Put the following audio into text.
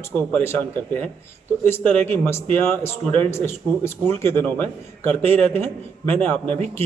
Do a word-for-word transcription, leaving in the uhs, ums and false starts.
को परेशान करते हैं। तो इस तरह की मस्तियाँ स्टूडेंट्स स्कूल के दिनों में करते ही रहते हैं। मैंने आपने भी की।